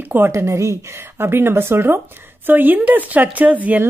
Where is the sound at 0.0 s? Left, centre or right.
Right.